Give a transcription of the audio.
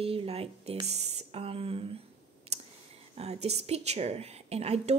Like this this picture, and I don't.